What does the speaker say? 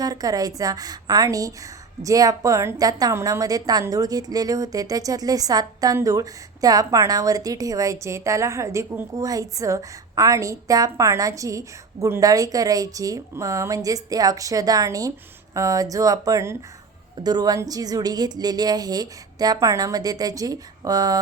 करायचा आणि जे आपण त्या तामणामध्ये तांदूळ घेतलेले होते त्याच्यातले 7 तांदूळ त्या पानावरती ठेवायचे, त्याला हळदी कुंकू व्हायचं आणि त्या पानाची गुंडाळी करायची. म्हणजेच ते अक्षदा आणि जो आपण दुर्वांची जुडी घेतलेली आहे त्या पानामध्ये त्याची.